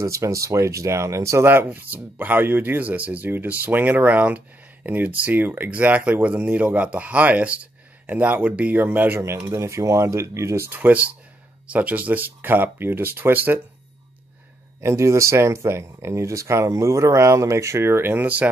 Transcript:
It's been swaged down. And so that's how you would use this, is you would just swing it around and you'd see exactly where the needle got the highest, and that would be your measurement. And then if you wanted to, you just twist, such as this cup, you just twist it and do the same thing. And you just kind of move it around to make sure you're in the center.